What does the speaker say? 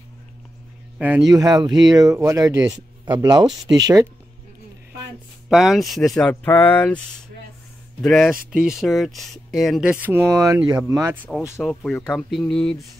And you have here, what are these? A blouse, t-shirt? Pants. Pants, these are pants, dress, t-shirts, and this one you have mats also for your camping needs.